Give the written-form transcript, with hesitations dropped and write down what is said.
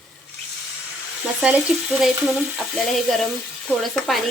मसाले चिकटू नयेत म्हणून आपल्याला हे गरम थोडंसं पाणी.